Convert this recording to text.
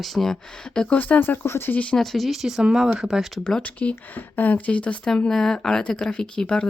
Właśnie. Korzystałam z arkuszu 30 na 30, są małe chyba jeszcze bloczki gdzieś dostępne, ale te grafiki bardzo